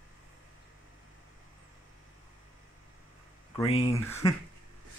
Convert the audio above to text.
Green.